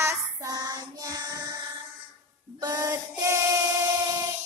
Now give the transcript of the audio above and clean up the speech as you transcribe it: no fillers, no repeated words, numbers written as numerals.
Rasanya. Betik.